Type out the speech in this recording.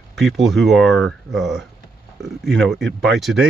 People who are, you know, by today.